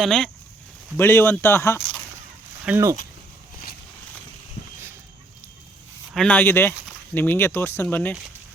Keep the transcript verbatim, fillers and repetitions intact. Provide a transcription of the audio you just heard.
ಬೆಳೆಯುವಂತಹ ಹಣ್ಣು ಹಣ್ಣಾಗಿದೆ. ನಿಮ್ಗೆ ಹಿಂಗೆ ತೋರಿಸ್ತೀನಿ ಬನ್ನಿ.